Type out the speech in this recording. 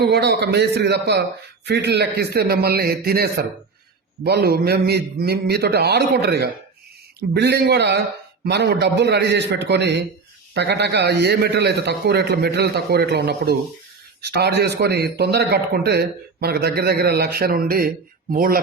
కూడా ఒక మేస్త్రికి తప్ప ఫీట్లు లెక్కిస్తే మిమ్మల్ని తినేస్తారు వాళ్ళు. మేము మీతోటి ఆడుకుంటారు. ఇక బిల్డింగ్ కూడా మనం డబ్బులు రెడీ చేసి పెట్టుకొని టకటక ఏ మెటీరియల్ అయితే తక్కువ రేట్లో, మెటీరియల్ తక్కువ రేట్లో ఉన్నప్పుడు స్టార్ట్ చేసుకొని తొందరగా కట్టుకుంటే మనకు దగ్గర దగ్గర 1,00,000 నుండి 3 లక్షలు.